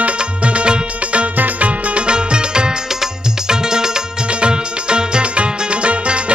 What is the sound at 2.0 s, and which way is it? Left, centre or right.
Music, right.